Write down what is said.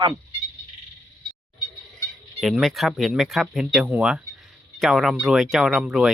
เห็นไหมครับ เห็นไหมครับ เห็นแต่หัว เจ้าร่ำรวย เจ้าร่ำรวย